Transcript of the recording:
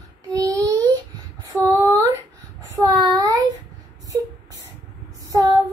3, 4, 5, 6, 7.